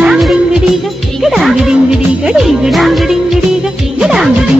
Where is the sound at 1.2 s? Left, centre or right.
Centre.